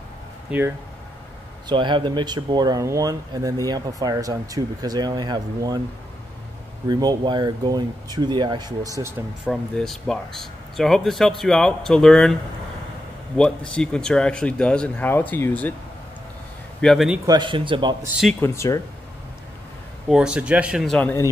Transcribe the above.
Here. So I have the mixer board on 1 and then the amplifiers on 2 because I only have one remote wire going to the actual system from this box. So I hope this helps you out to learn what the sequencer actually does and how to use it. If you have any questions about the sequencer or suggestions on any